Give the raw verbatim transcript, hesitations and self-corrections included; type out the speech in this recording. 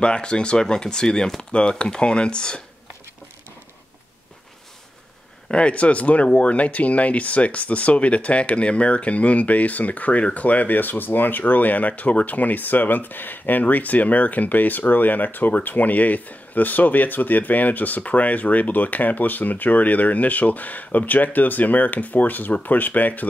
Unboxing so everyone can see the, the components. Alright, so it's Lunar War nineteen ninety-six. The Soviet attack on the American moon base in the crater Clavius was launched early on October twenty-seventh and reached the American base early on October twenty-eighth. The Soviets, with the advantage of surprise, were able to accomplish the majority of their initial objectives. The American forces were pushed back to